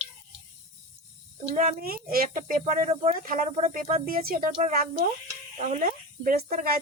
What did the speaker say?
তুলে আমি এই একটা পেপারের ওপরে, থালার উপরে পেপার দিয়েছি, এটার পর রাখবো, তাহলে বেরেস্তার গায়ে।